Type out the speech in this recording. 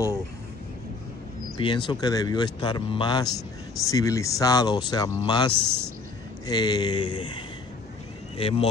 Pienso que debió estar más civilizado, o sea, más